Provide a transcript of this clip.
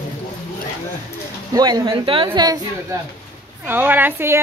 Bueno, entonces, ahora sí.